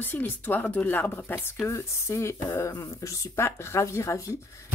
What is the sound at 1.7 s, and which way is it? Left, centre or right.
Speech, left.